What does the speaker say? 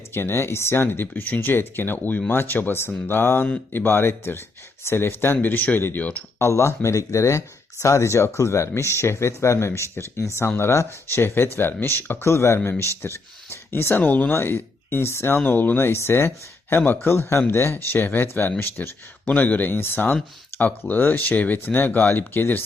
Etkene isyan edip üçüncü etkene uyma çabasından ibarettir. Seleften biri şöyle diyor: Allah meleklere sadece akıl vermiş, şehvet vermemiştir. İnsanlara şehvet vermiş, akıl vermemiştir. İnsanoğluna ise hem akıl hem de şehvet vermiştir. Buna göre insan aklı şehvetine galip gelirse